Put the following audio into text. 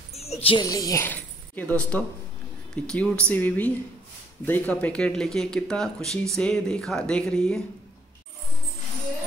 चलिए ये दोस्तों, ये क्यूट सी बीबी दही का पैकेट लेके कितना खुशी से देख रही है।